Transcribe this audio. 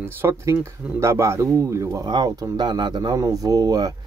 Só trinca, não dá barulho alto, não dá nada não, não voa.